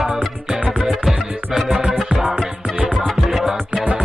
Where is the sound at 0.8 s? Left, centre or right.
Centre.